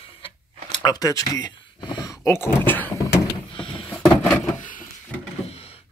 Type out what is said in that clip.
Apteczki. O kurczę.